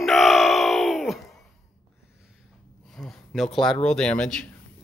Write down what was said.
No! No collateral damage.